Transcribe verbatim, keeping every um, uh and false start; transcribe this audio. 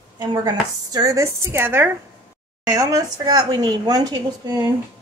And we're gonna stir this together. I almost forgot we need one tablespoon.